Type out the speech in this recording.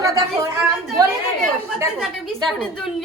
দেখো, বলি দেখো, দেখো। বিস্কুটের জন্য।